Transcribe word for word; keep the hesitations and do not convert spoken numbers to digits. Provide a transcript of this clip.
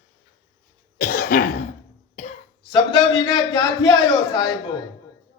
શબ્દ વિના ક્યાંથી આવ્યો સાહેબો?